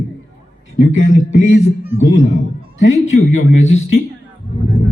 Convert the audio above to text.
You can please go now. Thank you, Your Majesty.